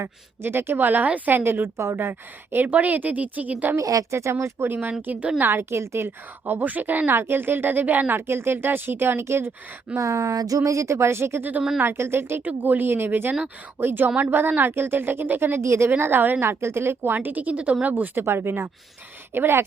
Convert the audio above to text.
যেটাকে বলা হয় স্যান্ডেলউড পাউডার। এরপরে এতে দিচ্ছি কিন্তু আমি 1 চা চামচ পরিমাণ কিন্তু নারকেল তেল। অবশ্যই এখানে নারকেল তেলটা দেবে, আর নারকেল তেলটা শীতে অনেকের জমে যেতে পারে, সেক্ষেত্রে তোমরা নারকেল তেলটা একটু গলিয়ে নেবে, যেন ওই জমাট বাঁধা নারকেল তেলটা কিন্তু এখানে দিয়ে দেবে না, তাহলে নারকেল তেলের কোয়ান্টিটি কিন্তু তোমরা বুঝতে পারবে না। এবার 1